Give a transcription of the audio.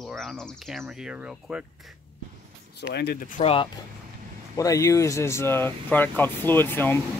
Go around on the camera here real quick. So I ended the prop. What I use is a product called Fluid Film.